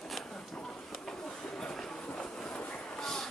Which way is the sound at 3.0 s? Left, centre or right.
Centre.